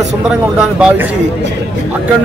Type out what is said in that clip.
సుందరంగా ఉండాలని భావించి అక్కడి.